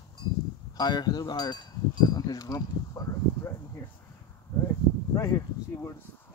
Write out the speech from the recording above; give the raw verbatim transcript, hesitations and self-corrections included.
Higher, a little bit higher. Right on his rump, right, right in here. Right, right here. See where this